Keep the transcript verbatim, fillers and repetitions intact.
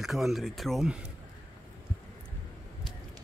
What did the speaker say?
வந்திருக்கிறோம்.